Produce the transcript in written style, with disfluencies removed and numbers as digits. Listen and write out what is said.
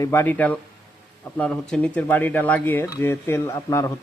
এই বাড়িটা আপনার হচ্ছে নিচের বাড়িটা লাগিয়ে যে তেল আপনার।